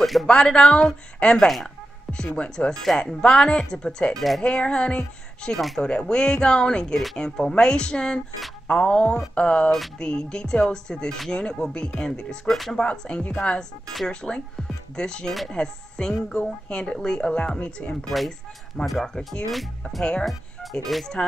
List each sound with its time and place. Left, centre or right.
0.0 s speech: centre
0.3 s speech: centre
12.5 s speech: centre
12.8 s speech: centre
19.0 s speech: centre
20.9 s speech: centre